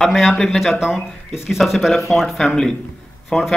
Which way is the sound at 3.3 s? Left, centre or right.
Centre.